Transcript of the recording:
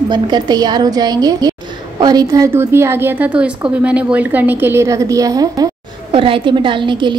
बनकर तैयार हो जाएंगे। और इधर दूध भी आ गया था तो इसको भी मैंने बॉईल करने के लिए रख दिया है और रायते में डालने के लिए।